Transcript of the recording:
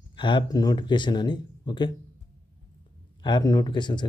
App notification అని. Okay, app notifications.